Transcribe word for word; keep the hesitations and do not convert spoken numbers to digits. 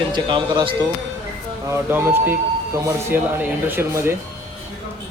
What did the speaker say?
त्यांचे काम करत असतो डॉमेस्टिक, कमर्शियल आणि इंडस्ट्रियलमध्ये.